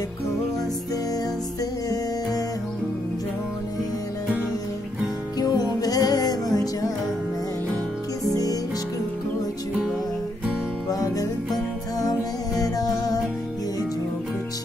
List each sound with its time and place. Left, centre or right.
5.4 s music: left
8.3 s music: left
10.9 s music: left